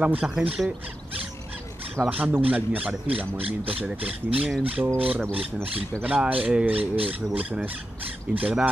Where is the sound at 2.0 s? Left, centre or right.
Right.